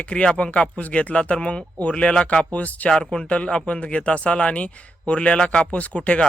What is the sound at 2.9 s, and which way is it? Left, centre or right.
Speech, centre.